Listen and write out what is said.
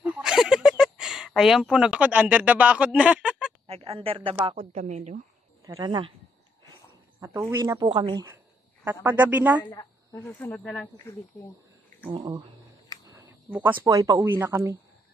Ayan po, nagbakod, under the bakod na. Nag-under the bakod kami, no? Tara na. At uwi na po kami. At paggabi na. Susunod na lang sa silikin. Oo. Bukas po ay pauwi na kami.